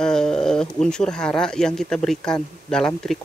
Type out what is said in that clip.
unsur hara yang kita berikan dalam.